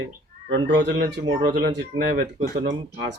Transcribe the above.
2 రోజుల నుంచి 3 రోజుల నుంచి ఇట్నే వెతుకుతున్నాం.